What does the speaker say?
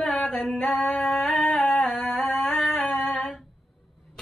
Ka na.